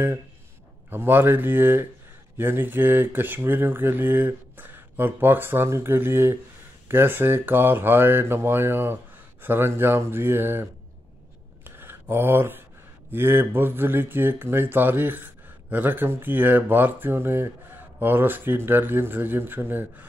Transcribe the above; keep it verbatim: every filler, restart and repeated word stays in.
हमारे लिए, यानी कि कश्मीरियों के लिए और पाकिस्तानियों के लिए कैसे कारहाए नुमायाँ सरंजाम दिए हैं और ये बुज़दिली की एक नई तारीख़ रकम की है भारतीयों ने और उसकी इंटेलिजेंस एजेंसियों ने।